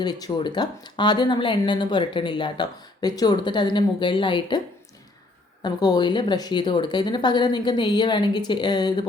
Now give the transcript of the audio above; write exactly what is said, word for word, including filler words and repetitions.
വെച്ച് കൊടുക്കാം. ആദ്യം നമ്മൾ എണ്ണയൊന്നും പുരട്ടണില്ല കേട്ടോ. വെച്ച് കൊടുത്തിട്ട് അതിന്റെ മുകളിലായിട്ട് നമുക്ക് ഓയിൽ ബ്രഷ് ചെയ്ത് കൊടുക്കാം. ഇതിന് പകരം നിങ്ങൾക്ക് നെയ്യ് വേണമെങ്കിൽ ഇത്.